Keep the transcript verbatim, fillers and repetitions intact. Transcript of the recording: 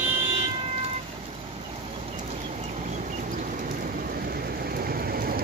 (no speech)